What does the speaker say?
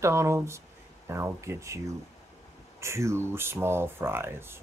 McDonald's and I'll get you 2 small fries.